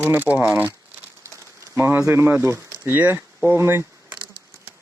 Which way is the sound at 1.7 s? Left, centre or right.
Right.